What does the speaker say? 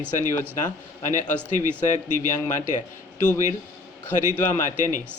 Pension યોજના અને અસ્થિ વિષયક દિવ્યાંગ માટે ટુ વ્હીલ ખરીદવા માટેની.